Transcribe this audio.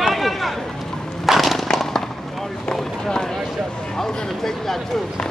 I was gonna take that too.